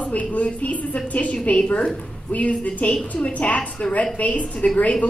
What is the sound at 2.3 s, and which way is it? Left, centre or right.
A woman's voice, left.